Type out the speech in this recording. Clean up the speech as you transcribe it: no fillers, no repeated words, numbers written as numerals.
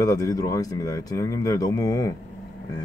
드리도록 하겠습니다. 하여튼 형님들 너무.